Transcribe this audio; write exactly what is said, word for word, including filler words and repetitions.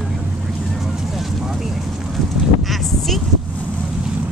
Así.